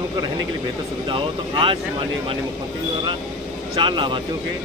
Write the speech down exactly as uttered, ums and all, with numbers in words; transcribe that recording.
उनको रहने के लिए बेहतर सुविधा हो। तो आज माननीय माननीय मुख्यमंत्री द्वारा चार लाभार्थियों के।